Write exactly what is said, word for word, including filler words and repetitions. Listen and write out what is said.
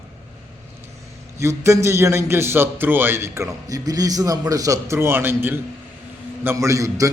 യുദ്ധം ചെയ്യണമെങ്കിൽ ശത്രു ആയിരിക്കണം. ഇബിലീസ് നമ്മുടെ ശത്രുവാണെങ്കിൽ നമ്മൾ യുദ്ധം.